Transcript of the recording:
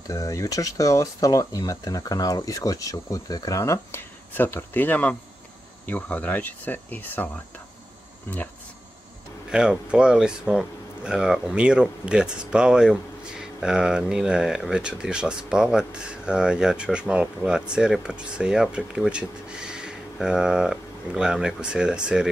Jučer što je ostalo imate na kanalu, iskočit će u kutu ekrana, sa tortiljama, juha od rajčice i salata. Njac. Evo, pojeli smo u miru, djeca spavaju, Nina je već otišla spavat, ja ću još malo pogledat seriju pa ću se i ja priključit. Gledam neku seriju.